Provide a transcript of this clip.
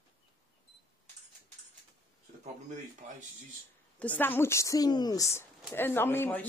So the problem with these places is there's that much things. And I mean,